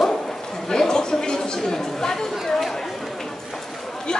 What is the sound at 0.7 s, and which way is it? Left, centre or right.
Chatter, left.